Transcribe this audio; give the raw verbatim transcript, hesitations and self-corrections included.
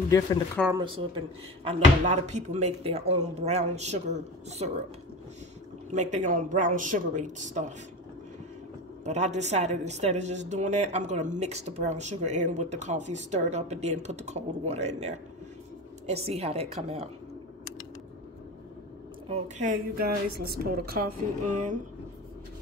Different the caramel syrup, and I know a lot of people make their own brown sugar syrup, make their own brown sugary stuff. But I decided instead of just doing that, I'm gonna mix the brown sugar in with the coffee, stir it up, and then put the cold water in there and see how that come out. Okay, you guys, let's pour the coffee in.